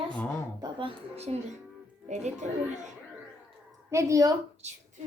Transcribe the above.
Aa. Baba şimdi. Böyle de böyle. Ne diyor?